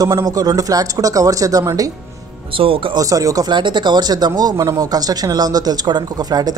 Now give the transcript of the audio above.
So మనం ఒక రెండు ఫ్లాట్స్ కూడా కవర్ చేద్దామండి. సో ఒక ఫ్లాట్ అయితే కవర్ చేద్దాము. మనము కన్స్ట్రక్షన్ ఎలా ఉందో తెలుసుకోవడానికి ఒక ఫ్లాట్ అయితే.